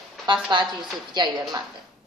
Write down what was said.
88句是比较圆满的。